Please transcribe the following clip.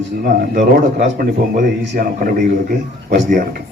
இந்த ரோடை கிராஸ் பண்ணி போகும்போது ஈஸியாக நம்ம கண்டுபிடிக்கிறதுக்கு வசதியாக இருக்குது.